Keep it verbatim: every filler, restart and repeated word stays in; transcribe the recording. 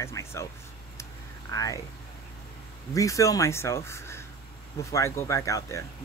Myself. I refill myself before I go back out there.